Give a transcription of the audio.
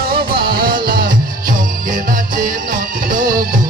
বালা, সঙ্গে নাচে নন্দ।